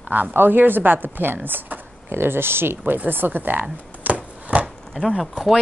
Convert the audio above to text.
Oh, here's about the pins. Okay, there's a sheet. Wait, let's look at that. I don't have quite